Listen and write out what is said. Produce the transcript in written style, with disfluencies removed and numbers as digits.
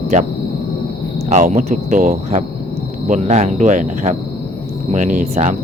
จับ เอาหมดทุกตัวครับ บนล่างด้วยนะครับ เมื่อนี้3